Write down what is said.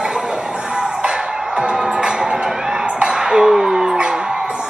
Oh.